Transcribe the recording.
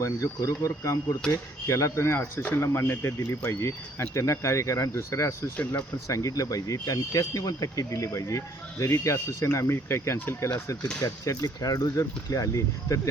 पण जो खरोखर काम करतोय त्याला त्याने असोसिएशनला मान्यता दिली पाहिजे आणि त्यांना कार्य करा. दुसऱ्या असोसिएशनला पण सांगितलं पाहिजे आणि त्यासनी पण ताकीद दिली पाहिजे. जरी त्या असोसिएशन आम्ही काही कॅन्सल केलं असेल तर त्याच्यातले खेळाडू जर कुठले आले तर.